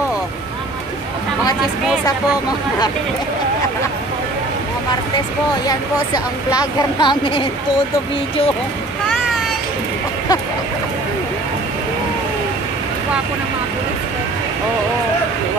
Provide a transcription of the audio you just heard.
Mga chismosa po, mga Martes po. Yan po sa ang vlogger namin. Todo video. Hi! Gwapo ng mga pulis. Oo.